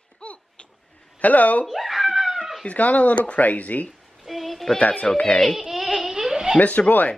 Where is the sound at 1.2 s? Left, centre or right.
Left.